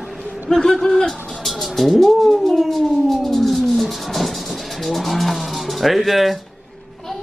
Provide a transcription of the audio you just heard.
Look, look, look, look. Ooh. Wow. AJ.